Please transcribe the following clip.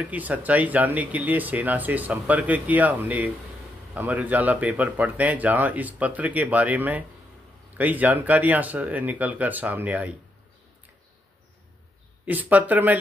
की सच्चाई जानने के लिए सेना से संपर्क किया। हमने अमर उजाला पेपर पढ़ते हैं, जहां इस पत्र के बारे में कई जानकारियां निकलकर सामने आई। इस पत्र में।